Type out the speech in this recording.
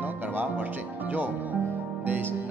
કરવા પડશે. જો દેશના.